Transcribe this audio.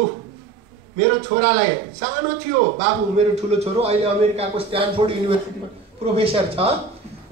मेरो छोरालाई, सानो थियो बाबु, मेरो ठुलो छोरो अहिले अमेरिकाको स्ट्यानफोर्ड युनिभर्सिटीमा प्रोफेसर छ।